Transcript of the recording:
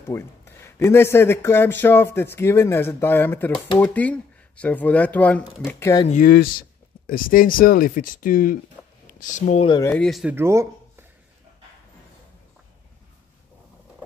Point. Then they say the camshaft that's given has a diameter of 14. So for that one, we can use a stencil if it's too small a radius to draw.